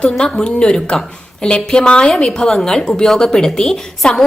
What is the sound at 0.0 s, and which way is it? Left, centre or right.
A woman's voice, centre.